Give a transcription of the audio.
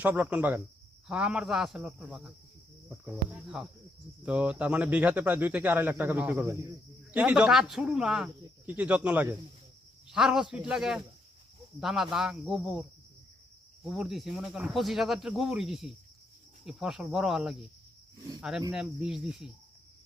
সব লটকন বাগান? হ্যাঁ, আমার যা আছে লটকর বাগান। লটকন বাগান। হ্যাঁ। তো তার মানে বিঘাতে প্রায় 2 থেকে 2.5 লাখ টাকা বিক্রি করবেন। কি কি এখন তো গাছ ছুড়ু না। কি কি যত্ন লাগে? সার হসপিটাল লাগে, দানা দা, গোবর গোবর দিছি, মনে করেন 25,000 টাকা গোবরই দিছি এই ফসল বড় হওয়ার লাগে, আর এমনি বিষ দিছি।